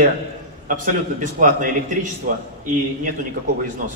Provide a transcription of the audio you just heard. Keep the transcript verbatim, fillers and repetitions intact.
Абсолютно бесплатное электричество и нету никакого износа.